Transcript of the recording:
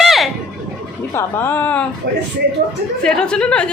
বাবা, সেট হচ্ছে না।